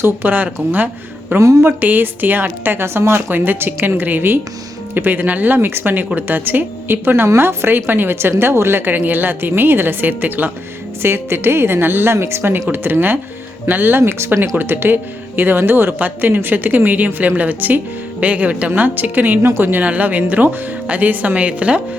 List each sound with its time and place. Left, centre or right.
0.0 s speech: right
1.3 s a woman's voice: right
11.0 s a woman's voice: right
14.0 s speech: right
14.6 s a woman's voice: right
19.8 s speech: right